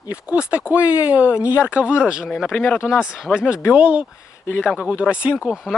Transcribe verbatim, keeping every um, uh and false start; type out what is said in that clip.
И вкус такой не ярко выраженный. Например, вот у нас возьмешь биолу или там какую-то росинку, у нас